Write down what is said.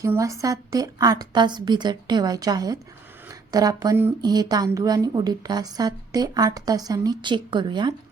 किंवा 7 ते 8 तास भिजत ठेवायचे आहेत. तर आपण हे तांदूळ आणि उडीद डाळ 7 ते 8 तासांनी चेक करूयात.